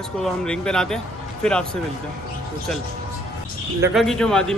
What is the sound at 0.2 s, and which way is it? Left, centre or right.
A man's voice, centre.